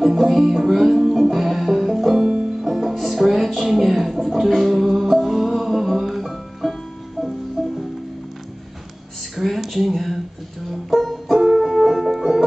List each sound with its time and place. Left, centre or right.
0.0 s music: centre
2.2 s music: centre
2.6 s music: centre
9.4 s a sound: centre
10.7 s music: centre
11.3 s music: centre
11.6 s music: centre